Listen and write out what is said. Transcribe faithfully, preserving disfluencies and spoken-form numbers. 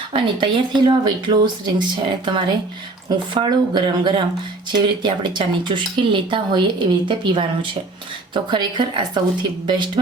અને તૈયાર થયેલો આ weight loss drinks છે, તમારે હુંફાળું ગરમ ગરમ જેવી રીતે આપણે ચાની ચુસ્કી લેતા હોઈએ એવી રીતે પીવાનું છે. તો ખરેખર આ સૌથી બેસ્ટમાં.